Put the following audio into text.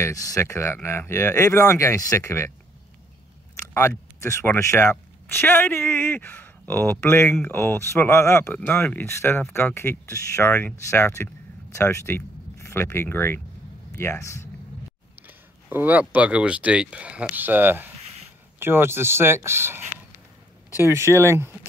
Getting sick of that now. Yeah, even I'm getting sick of it. I just want to shout, shiny, or bling, or something like that. But no, instead I've got to keep just shining, shouting, toasty, flipping green. Yes. Well, that bugger was deep. That's George the Sixth, 2 shilling.